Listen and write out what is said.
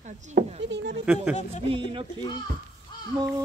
好近啊！